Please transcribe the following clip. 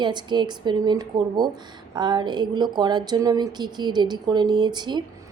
আজকে এক্সপেরিমেন্ট করব। আর এগুলো করার জন্য আমি কি কি রেডি করে নিয়েছি।